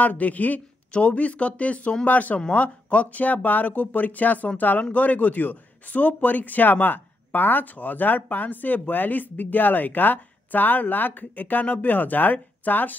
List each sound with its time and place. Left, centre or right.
0.0 s a man's voice: left